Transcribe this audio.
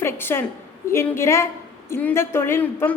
என்கிற இந்த தொழில்நுட்பம்.